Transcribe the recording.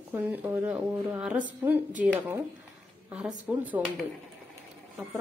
ஒரு அரை ஸ்பூன் ஜீரகம், அரை ஸ்பூன் சோம்பு, அப்புறம்.